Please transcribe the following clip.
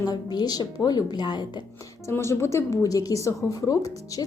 Більше полюбляєте. Це може бути будь-який сухофрукт чи